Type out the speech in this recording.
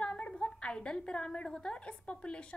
Pyramid बहुत idol pyramid होता है और इस पॉपुलेशन।